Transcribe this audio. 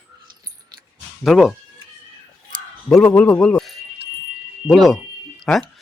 ধরবো? বলবো বলবো বলবো বলবো। হ্যাঁ।